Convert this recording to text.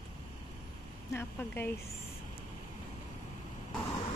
Naa pa, guys.